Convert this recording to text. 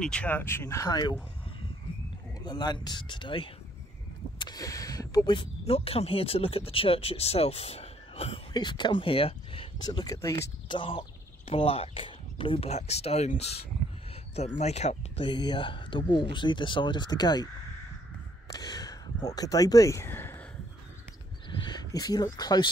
Church in Hale, or Lelant today. But we've not come here to look at the church itself. We've come here to look at these dark black, blue-black stones that make up the walls either side of the gate. What could they be? If you look close